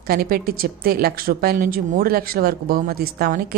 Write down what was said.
కనిపెట్టి చెప్తే ₹1,00,000 నుంచి 3 లక్షల వరకు బహుమతి ఇస్తామని.